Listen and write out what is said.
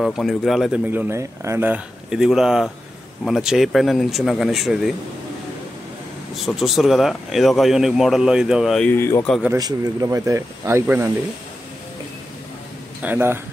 కొన్ని విగ్రహాలు అయితే మిగిలి ఉన్నాయి. అండ్ ఇది కూడా మన చేయి పైన నించున్న గణేశుడు ఇది. సో చూస్తారు కదా, ఇది ఒక యూనిక్ మోడల్లో ఇది ఒక గణేష్ విగ్రహం అయితే ఆగిపోయిందండి. అండ్.